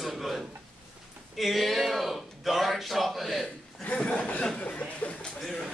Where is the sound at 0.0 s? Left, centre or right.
Centre.